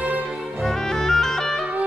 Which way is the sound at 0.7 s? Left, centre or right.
Centre.